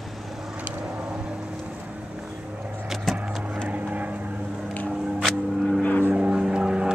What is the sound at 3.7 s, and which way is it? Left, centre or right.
Vehicle, right.